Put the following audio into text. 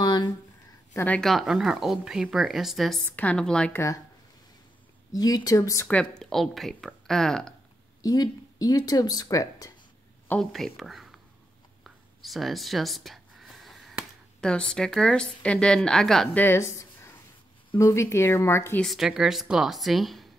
One that I got on her old paper is this kind of like a YouTube script old paper. YouTube script old paper. So it's just those stickers. And then I got this movie theater marquee stickers, glossy.